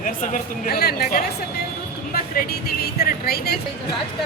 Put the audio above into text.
ಅಲ್ಲ, ನಗರಸಭೆಯವರು ತುಂಬಾ ರೆಡಿ ಇದೀವಿ. ಈ ತರ ಡ್ರೈನೇಜ್ ಇದು ರಾಜಕಾರಣ.